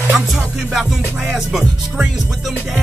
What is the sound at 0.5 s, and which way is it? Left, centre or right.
Music, centre.